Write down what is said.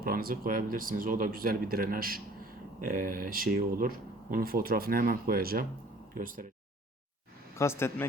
Toprağınızı koyabilirsiniz. O da güzel bir drenaj şeyi olur. Onun fotoğrafını hemen koyacağım. Göstereceğim. Kastetmek.